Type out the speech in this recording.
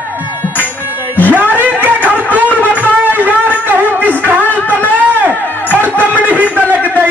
यारी के घर दूर बताए, यार कहूं किस ढाल तने, और दम नहीं तलक दे।